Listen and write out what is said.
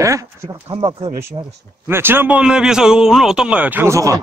네? 지각한 만큼 열심히 하겠습니다. 네, 지난번에 비해서 오늘 어떤가요, 장소가?